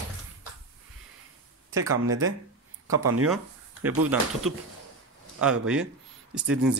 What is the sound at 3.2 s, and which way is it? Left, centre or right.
Speech, centre.